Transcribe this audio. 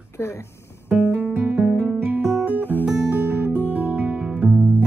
Okay.